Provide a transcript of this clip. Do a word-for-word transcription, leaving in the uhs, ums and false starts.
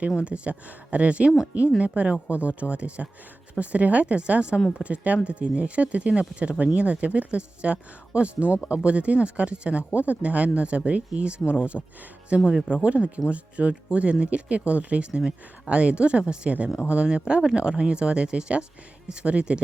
Дотримуватися режиму і не переохолоджуватися. Спостерігайте за самопочуттям дитини. Якщо дитина почервоніла, з'явився озноб або дитина скаржиться на холод, негайно заберіть її з морозу. Зимові прогулянки можуть бути не тільки корисними, але й дуже веселими. Головне — правильно організувати цей час і створити для